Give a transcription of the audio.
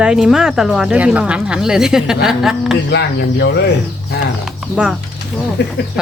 ใดนี่มาตลอดเด้อพี่น้อง หันหันเลย วิ่งล่างอย่างเดียวเลยห้า บ่